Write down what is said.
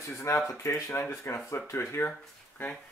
This is an application. I'm just going to flip to it here. Okay.